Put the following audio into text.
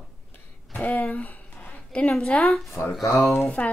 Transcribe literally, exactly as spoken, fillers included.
Eh, tenemos a Falcao.